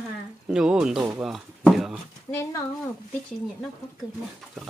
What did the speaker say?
Nhú ntau koj. Neb noj kuv twb tsis nyiam noj pob kws na.